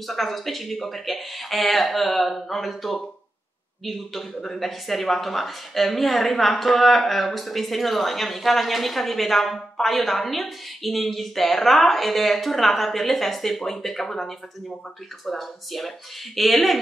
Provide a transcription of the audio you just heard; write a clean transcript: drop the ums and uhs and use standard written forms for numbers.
Questo caso specifico perché non ho detto di tutto da chi sia arrivato, ma mi è arrivato questo pensierino da una mia amica. La mia amica vive da un paio d'anni in Inghilterra ed è tornata per le feste e poi per Capodanno, infatti abbiamo fatto il Capodanno insieme. E lei